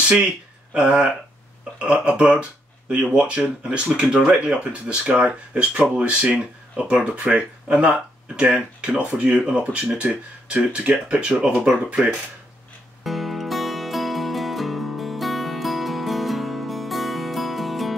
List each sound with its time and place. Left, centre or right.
1.8 s speech: centre
13.0 s music: centre